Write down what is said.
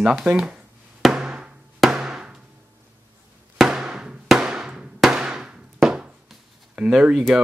Nothing. And there you go.